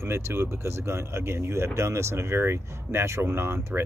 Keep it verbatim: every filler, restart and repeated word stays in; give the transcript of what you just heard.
Commit to it because, again, you have done this in a very natural, non-threatening.